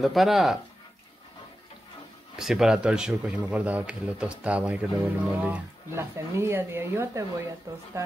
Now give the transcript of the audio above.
Para... Sí, para todo el chuco, yo me acordaba que lo tostaban y que luego lo molían. La semilla de ayote voy a tostar.